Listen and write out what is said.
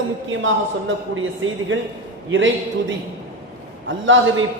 முக்கியமாக சொல்லக்கூடிய செய்திகள் இறை துதி, அல்லாஹுவை.